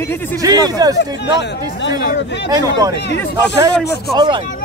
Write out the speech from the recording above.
Jesus did not deceive anybody. Okay? All right.